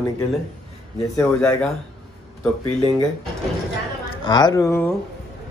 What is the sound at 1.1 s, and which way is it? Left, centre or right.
Speech, centre.